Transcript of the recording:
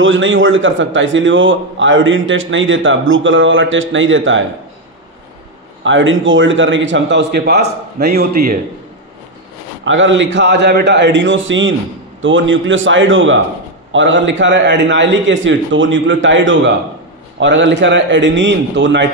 नहीं होल्ड कर सकता, इसीलिए वो आयोडीन टेस्ट नहीं देता, ब्लू कलर वाला टेस्ट नहीं देता है। आयोडीन को होल्ड करने की क्षमता उसके पास नहीं होती है। अगर लिखा आ जाए बेटा एडिनोसिन तो वो न्यूक्लियोसाइड होगा, और अगर लिखा रहे एडिनाइलिक एसिड तो वो न्यूक्लियोटाइड होगा, और अगर लिखा रहे एडेनिन तो वो।